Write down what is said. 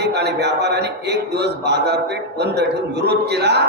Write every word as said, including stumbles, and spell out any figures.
आणि व्यापाऱ्यांनी एक दिवस बाजारपेठ बंद ठेवून विरोध केला.